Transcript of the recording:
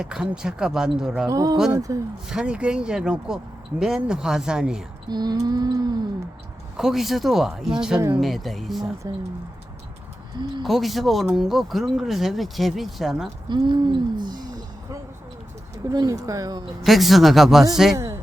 캄차카 반도라고 그건 맞아요. 산이 굉장히 높고 맨 화산이야. 거기서도 와. 2000m 이상. 맞아요. 거기서 오는 거 그런 걸 세면 재밌잖아. 그러니까요. 백성아 가봤어요? 네.